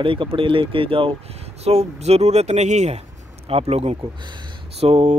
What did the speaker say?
बड़े कपड़े लेके जाओ। सो ज़रूरत नहीं है आप लोगों को। सो।